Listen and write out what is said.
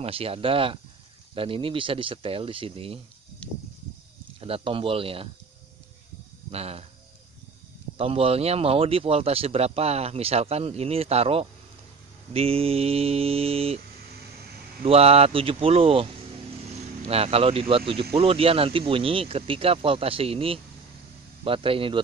Masih ada, dan ini bisa disetel di sini, ada tombolnya. Nah, tombolnya mau di voltase berapa? Misalkan ini taruh di 270. Nah, kalau di 270 dia nanti bunyi ketika voltase ini, baterai ini